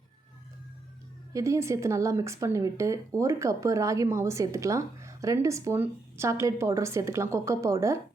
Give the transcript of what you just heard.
இதையும் சேர்த்து நல்லா மிக்ஸ் பண்ணிவிட்டு 1 கப்பு ராகி மாவு சேர்த்துக்கலாம். 2 spoon chocolate powder சேர்த்துக்கலாம், கொக்கோ பவுடர்.